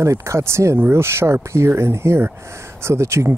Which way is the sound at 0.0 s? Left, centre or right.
Right.